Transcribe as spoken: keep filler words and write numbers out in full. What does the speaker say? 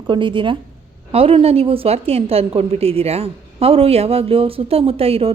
ಅಂದ್ಕೊಂಡಿದ್ದೀರಾ? ಅವರನ್ನ ನೀವು ಸ್ವಾರ್ಥಿ ಅಂತ ಅಂದ್ಕೊಂಡ್ಬಿಟ್ಟಿದ್ದೀರಾ? ಅವರು ಯಾವಾಗಲೂ ಅವ್ರ ಸುತ್ತಮುತ್ತ ಇರೋ.